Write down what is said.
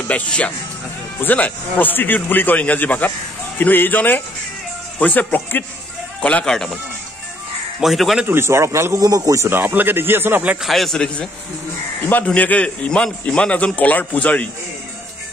বেশ্যা, বুজে নাই? প্ৰষ্টিটিউট বুলি কয় ইংৰাজী ভাষাত। কিন্তু এইজনে হৈছে প্ৰকৃত কলাকাৰ। তাৰমানে মই সেইটো কাৰণে তুলিছোঁ আৰু আপোনালোককো মই কৈছোঁ না, আপোনালোকে দেখি আছে ন, আপোনালোকে খাই আছে, দেখিছে ইমান ধুনীয়াকৈ, ইমান এজন কলাৰ পূজাৰী।